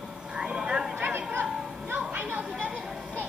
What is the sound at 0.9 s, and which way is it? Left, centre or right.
Chatter, right.